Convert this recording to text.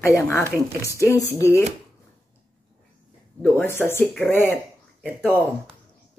Ay ang aking exchange gift doon sa secret. Ito.